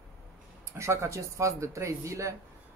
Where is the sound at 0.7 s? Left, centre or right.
Right.